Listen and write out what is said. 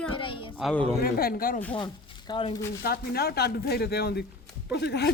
આવે રોમ. પ્રેમભાઈને કરું ફોન, કારણ કે કાપીને આવ, ટાઢું થઈ રહ્યું ત્યાં સુધી પછી.